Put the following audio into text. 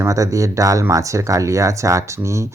মাথা দিয়ে ডাল, মাছের কালিয়া, চাটনি।